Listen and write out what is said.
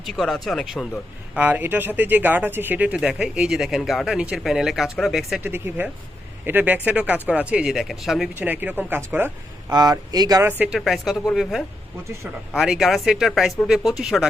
করা আছে, অনেক সুন্দর। আর এটার সাথে যে গার্ড আছে সেটা একটু দেখাই। এই যে দেখেন গার্ডটা নিচের প্যানেলে কাজ করা। ব্যাক সাইডটা দেখি ভাইয়া, এটা ব্যাক সাইডেও কাজ করা আছে। এই যে দেখেন সামনে পিছনে একই রকম কাজ করা। আর এই গাড়ার সেটটার প্রাইস কত পড়বে ভাইয়া? 2500 টাকা। আর এই গাড়ার সেটটার প্রাইস পড়বে 2500 টাকা।